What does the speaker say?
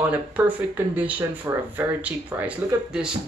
On a perfect condition for a very cheap price. Look at this.